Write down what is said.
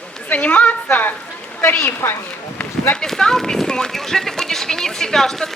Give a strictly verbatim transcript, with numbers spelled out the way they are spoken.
Заниматься тарифами. Написал письмо, и уже ты будешь винить себя, что.